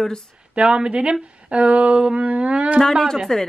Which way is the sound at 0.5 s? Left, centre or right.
Right.